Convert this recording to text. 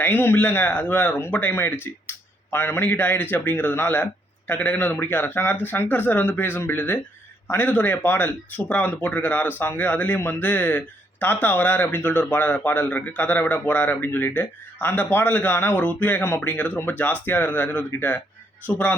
டைமும் இல்லைங்க, அது வேறு ரொம்ப டைம் ஆகிடுச்சு, 12 மணிக்கிட்ட ஆகிடுச்சு. அப்படிங்கிறதுனால டக்கு டக்குன்னு வந்து முடிக்க ஆரம்பிச்சாங்க. அடுத்து சங்கர் சார் வந்து பேசும் பொழுது அனிருத்துடைய பாடல் சூப்பராக வந்து போட்டிருக்கிற ஆறு சாங்கு. அதுலேயும் வந்து தாத்தா வராரு அப்படின்னு சொல்லிட்டு ஒரு பாடல் இருக்குது, கதரை விட போகிறாரு அப்படின்னு சொல்லிட்டு. அந்த பாடலுக்கான ஒரு உத்வேகம் அப்படிங்கிறது ரொம்ப ஜாஸ்தியாக இருந்தது அனிருத் கிட்ட. சூப்பராக.